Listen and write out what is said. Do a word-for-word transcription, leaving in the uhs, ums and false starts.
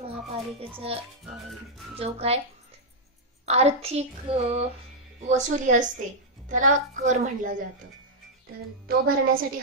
महापालिकेचा जो काय आर्थिक वसुली असते त्याला कर म्हटलं जातं. तर तो भरण्यासाठी.